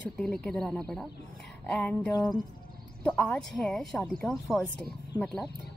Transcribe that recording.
छुट्टी लेके इधर आना पड़ा। एंड तो आज है शादी का फर्स्ट डे, मतलब।